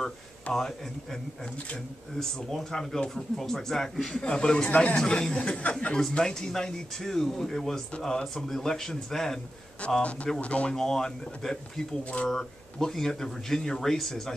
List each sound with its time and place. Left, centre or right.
0.0 s speech: centre
4.2 s speech: centre
4.6 s speech: left
4.9 s speech: centre
5.9 s speech: centre
9.8 s speech: left
10.8 s speech: centre
12.0 s speech: left
12.3 s speech: centre